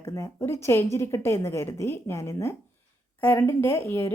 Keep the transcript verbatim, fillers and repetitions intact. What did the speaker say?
ഒരു ചേഞ്ച് ഇരിക്കട്ടെ എന്ന് കരുതി ഞാനിന്ന് കരണ്ടിന്റെ ഈ ഒരു.